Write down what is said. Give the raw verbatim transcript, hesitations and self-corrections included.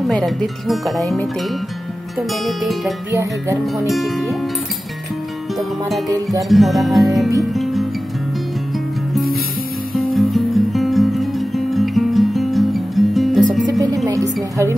मैं रख देती हूँ कढ़ाई में तेल। तो मैंने तेल रख दिया है गर्म होने के लिए। तो हमारा तेल गर्म हो रहा है अभी। तो सबसे पहले मैं इसमें हरी।